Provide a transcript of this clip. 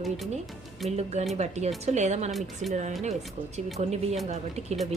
వీటిని మిల్లుకు కానీ పట్టియచ్చు, లేదా మనం మిక్సీలో అయినా వేసుకోవచ్చు. ఇవి కొన్ని బియ్యం కాబట్టి కిలో.